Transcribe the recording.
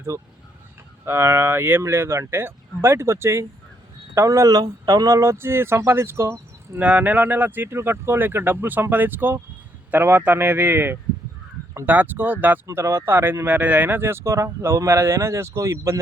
ఏం లేదు అంటే బయటకు వచ్చేయి. టౌన్లలో వచ్చి సంపాదించుకో. నెల నెల చీటీలు కట్టుకో, లేక డబ్బులు సంపాదించుకో. తర్వాత అనేది దాచుకో. దాచుకున్న తర్వాత అరేంజ్ మ్యారేజ్ అయినా చేసుకోరా, లవ్ మ్యారేజ్ అయినా చేసుకో, ఇబ్బంది.